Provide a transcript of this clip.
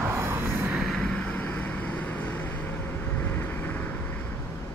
(no speech)